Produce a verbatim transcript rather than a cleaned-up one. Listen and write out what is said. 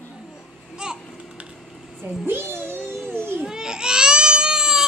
Say wee.